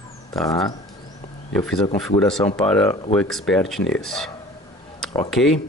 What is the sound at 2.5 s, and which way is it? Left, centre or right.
Speech, centre.